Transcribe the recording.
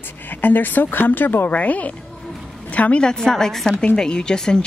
And they're so comfortable, right? Tell me that's not like something that you just enjoy.